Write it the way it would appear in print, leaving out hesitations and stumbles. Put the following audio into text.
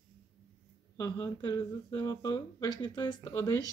Aha, teraz załapał. Właśnie to jest odejście.